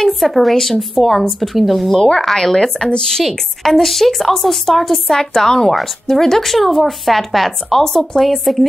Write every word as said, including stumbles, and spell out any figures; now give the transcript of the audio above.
Separation forms between the lower eyelids and the cheeks, and the cheeks also start to sag downward. The reduction of our fat pads also play a significant